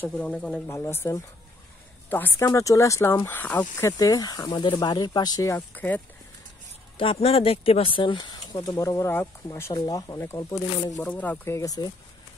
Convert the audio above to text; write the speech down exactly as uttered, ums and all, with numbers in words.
আশা করি অনেক অনেক ভালো আছেন। তো আজকে আমরা চলে আসলাম আখ খেতে, আমাদের বাড়ির পাশে আখ ক্ষেত। তো আপনারা দেখতে পাচ্ছেন কত বড় বড় আখ, মাশাআল্লাহ, অনেক অল্প দিন অনেক বড় বড় আখ হয়ে গেছে।